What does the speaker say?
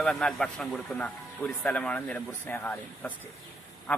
വന്നാൽ ഭക്ഷണം കൊടുക്കുന്ന ഒരു സ്ഥലമാണ് നിലമ്പൂർ സ്നേഹാലയം ട്രസ്റ്റ്.